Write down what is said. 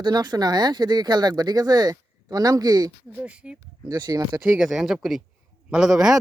নষ্ট না হয়, হ্যাঁ, সেদিকে খেয়াল রাখবা, ঠিক আছে? তোমার নাম কি? জসিম। জসিম, আচ্ছা ঠিক আছে, হ্যান্ডসাপ করি। ভালো থাকো, হ্যাঁ।